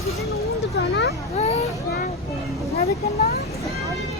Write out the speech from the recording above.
ஊந்துட்டோம்னா அதுக்குன்னா.